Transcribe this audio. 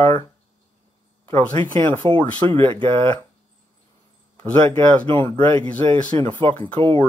Because he can't afford to sue that guy. Because that guy's going to drag his ass into fucking court.